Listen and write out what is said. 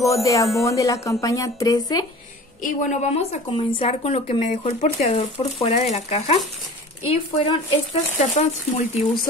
De Avon de la campaña 13. Y bueno, vamos a comenzar con lo que me dejó el porteador por fuera de la caja. Y fueron estas tapas multiuso.